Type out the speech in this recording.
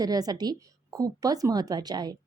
शरीरासाठी खूपच महत्त्वाचे आहे.